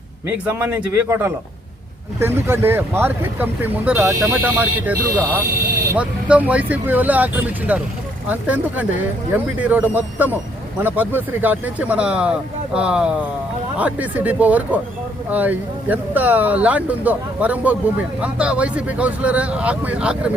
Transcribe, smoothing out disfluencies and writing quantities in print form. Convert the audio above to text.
మీకు సంబంధించి వీకోటలో. అంతెందుకండి, మార్కెట్ కమిటీ ముందర టమాటా మార్కెట్ ఎదురుగా మొత్తం వైసీపీ వల్లే ఆక్రమించిండారు. అంతెందుకండి, ఎంబీటీ రోడ్డు మొత్తము మన పద్మశ్రీ ఘాట్ నుంచి మన ఆర్టీసీ డిపో వరకు ఎంత ల్యాండ్ ఉందో పరంబోక్ భూమి అంతా వైసీపీ కౌన్సిలర్.